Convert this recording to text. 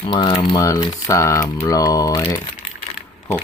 มามัน300